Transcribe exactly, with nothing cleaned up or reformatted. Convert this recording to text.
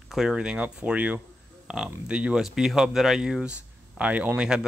clear everything up for you. Um, the U S B hub that I use, I only had